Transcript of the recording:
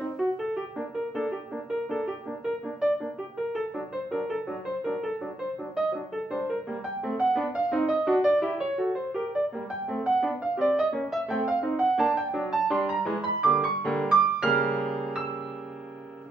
(no speech)